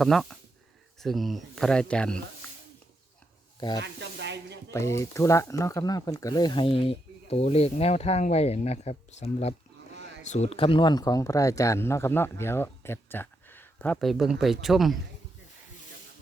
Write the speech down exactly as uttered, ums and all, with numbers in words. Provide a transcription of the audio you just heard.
ครับเนาะ ซึ่งพระอาจารย์ ก็ ไปธุระเนาะครับเนาะเพิ่นก็เลยให้ตัวเลขแนวทางไว้นะครับสำหรับ สูตรคำนวณของพระอาจารย์เนาะครับเนาะเดี๋ยวแอดจะ พาไปเบิ่งไปชม